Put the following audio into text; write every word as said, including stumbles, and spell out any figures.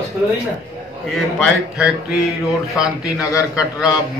ये pipe factory road Shanti Nagar Katra.